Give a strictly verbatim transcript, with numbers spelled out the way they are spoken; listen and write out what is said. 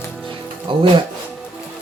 Але.